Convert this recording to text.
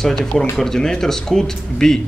Society Forum coordinators could be.